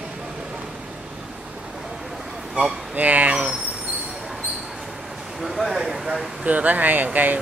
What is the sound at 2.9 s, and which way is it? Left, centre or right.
Speech, right.